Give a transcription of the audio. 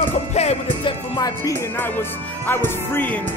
Compared with the depth of my being, I was freeing.